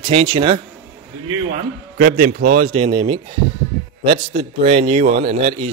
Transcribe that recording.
Tensioner. The new one. Grab them pliers down there, Mick. That's the brand new one, and that is